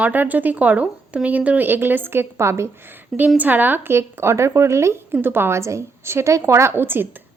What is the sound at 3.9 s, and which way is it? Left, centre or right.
A woman's voice, right.